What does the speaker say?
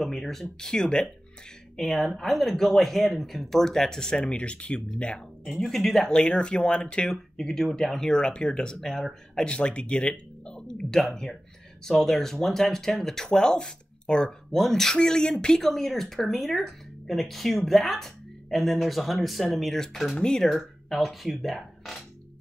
Meters and cube it. And I'm going to go ahead and convert that to centimeters cubed now. And you can do that later if you wanted to. You could do it down here or up here, it doesn't matter. I just like to get it done here. So there's 1 times 10 to the 12th, or 1 trillion picometers per meter. I'm going to cube that. And then there's 100 centimeters per meter. I'll cube that.